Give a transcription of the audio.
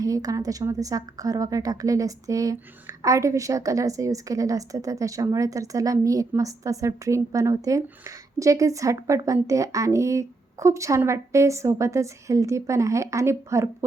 आहे, कारण त्याच्यामध्ये साखर वगैरे टाकलेली असते, आर्टिफिशियल कलरचा यूज केलेला असतं. तर त्याच्यामुळे तर चला मी एक मस्त असं ड्रिंक बनवते, जे की झटपट बनते आणि खूप छान वाटते, सोबतच हेल्दी पण आहे आणि भरपूर.